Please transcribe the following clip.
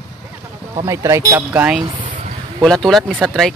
Pa may tricab, guys. Hulat-hulat mi sa.